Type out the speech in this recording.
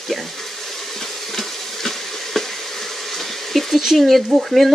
И в течение 2 минут.